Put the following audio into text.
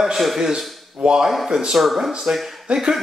Of his wife and servants. They couldn't.